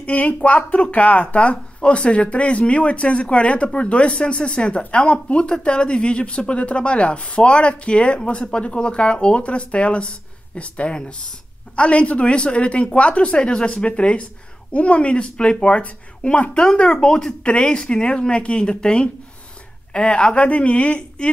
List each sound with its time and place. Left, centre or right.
0.0 s a man's voice: left